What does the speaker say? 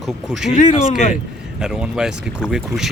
খুব খুশি আজকে, রোহন ভাই আজকে খুবই খুশি।